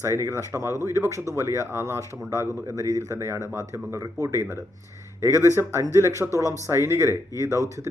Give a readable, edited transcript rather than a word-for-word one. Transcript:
സൈനികർ നഷ്ടമാകുന്നു. ഇരുപക്ഷത്തും വലിയ ആൾനാഷ്ടമുണ്ടാകുന്നു എന്ന രീതിയിൽ തന്നെയാണ് മാധ്യമങ്ങൾ റിപ്പോർട്ട് ചെയ്യുന്നത്. ഏകദേശം 5 ലക്ഷത്തോളം സൈനികരെ ഈ ദൗത്യത്തിന്